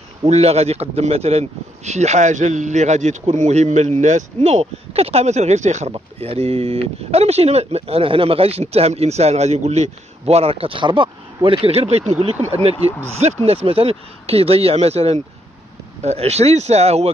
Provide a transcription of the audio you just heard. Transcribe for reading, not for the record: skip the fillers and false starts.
ولا غادي يقدم مثلا شي حاجة اللي غادي تكون مهمة للناس. Non، كتلقى مثلا غير تيخربق. يعني أنا ماشي أنا هنا ما غاديش نتهم الإنسان غادي نقول ليه voilà راك كتخربق، ولكن غير بغيت نقول لكم ان بزاف الناس مثلا كيضيع مثلا 20 ساعة هو.